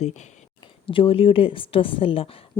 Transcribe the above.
ജോലിയുടെ സ്ട്രെസ്സല്ല.